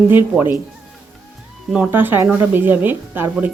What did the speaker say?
সন্ধ্যের পরে 9টা 9:30 বেজে যাবে, তারপরে।